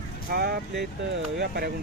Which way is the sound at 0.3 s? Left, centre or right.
Right.